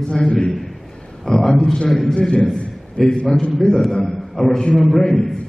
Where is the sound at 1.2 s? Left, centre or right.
Centre.